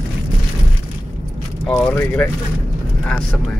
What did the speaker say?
Ori rek. Asem.